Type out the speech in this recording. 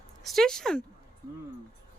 Station. হুম।